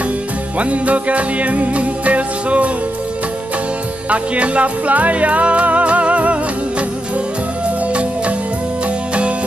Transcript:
Cuando caliente el sol aquí en la playa.